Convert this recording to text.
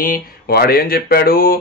వాడేం చెప్పాడు?